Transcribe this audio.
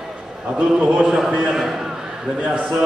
Adulto Roxa Pena, premiação.